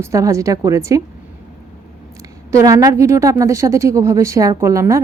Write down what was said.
উস্তা ভাজিটা করেছি। তো রান্নার ভিডিওটা আপনাদের সাথে ঠিক ওভাবে শেয়ার করলাম না।